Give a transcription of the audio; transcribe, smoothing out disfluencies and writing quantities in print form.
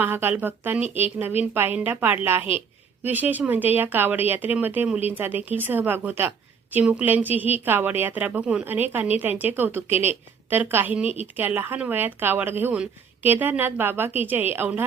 महाकाल भक्तांनी एक नवीन पायंडा पाडला आहे. विशेष म्हणजे या कावड यात्रेमध्ये मुलींचा देखील सहभाग होता. चिमुकल्यांची ही कावड यात्रा बघून अनेकांनी त्यांचे कौतुक केले, तर काहींनी इतक्या लहान वयात कावड घेऊन केदारनाथ बाबा की जय, औंढा.